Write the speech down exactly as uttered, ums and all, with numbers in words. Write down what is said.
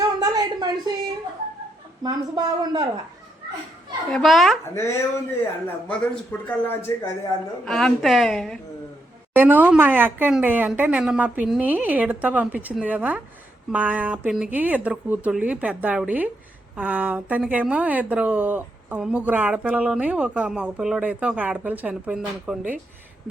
ఉండాలి ఏంటి మనిషి మనసు బాగుండాలా ఏ బా? అన్నమేముంది అన్న మొదటి నుంచి పుట్టుకల్లాంచి అదే అన్నం. అంతే. నేను మా అక్క అండి, అంటే నిన్న మా పిన్ని ఏడుతో పంపించింది కదా. మా పిన్నికి ఇద్దరు కూతుళ్ళు, పెద్ద ఆవిడ. ఆ, తనకేమో ఇద్దరు ముగ్గురు ఆడపిల్లలోని ఒక మగపిల్లడైతే ఒక ఆడపిల్ల చనిపోయింది అనుకోండి.